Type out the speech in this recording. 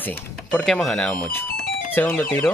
Sí, porque hemos ganado mucho. Segundo tiro.